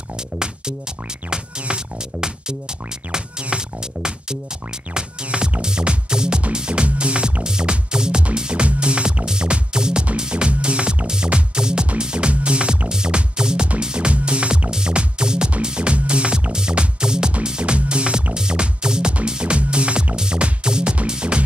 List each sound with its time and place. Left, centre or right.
1.3 s music: centre